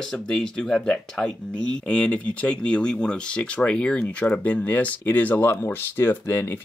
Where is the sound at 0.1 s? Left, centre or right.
Centre.